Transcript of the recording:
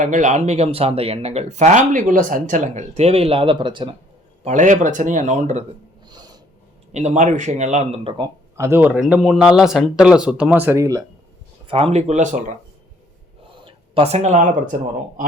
ஆன்மீகம் சார்ந்த எண்ணங்கள், ஃபேமிலிக்குள்ளே சஞ்சலங்கள், தேவையில்லாத பிரச்சனை, பழைய பிரச்சனையை நோண்டுறது, இந்த மாதிரி விஷயங்கள்லாம் இருந்துட்டுருக்கும். அது ஒரு 2-3 நாள்லாம் சென்டரில் சுத்தமாக சரியில்லை. ஃபேமிலிக்குள்ளே சொல்கிறேன். பசங்களால் பிரச்சனை வரும்.